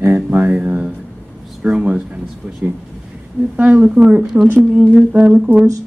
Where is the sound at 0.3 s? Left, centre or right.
Right.